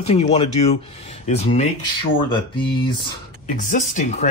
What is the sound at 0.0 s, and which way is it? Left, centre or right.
Speech, left.